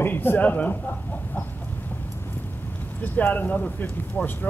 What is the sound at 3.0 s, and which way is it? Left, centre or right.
Speech, left.